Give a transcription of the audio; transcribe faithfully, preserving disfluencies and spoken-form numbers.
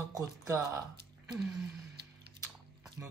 Смакота. Ну.